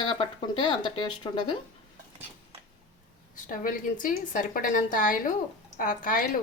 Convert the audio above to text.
పట్టుకుంటే అంత టేస్ట్ ఉండదు. స్టవ్ వెలిగించి సరిపడినంత ఆయిల్, ఆ కాయలు.